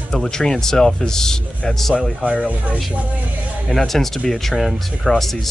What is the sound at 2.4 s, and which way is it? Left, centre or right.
Speech, right.